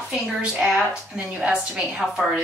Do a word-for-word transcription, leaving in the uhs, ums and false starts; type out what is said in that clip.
Fingers at, and then you estimate how far it